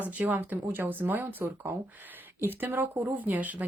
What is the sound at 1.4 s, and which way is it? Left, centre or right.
Speech, right.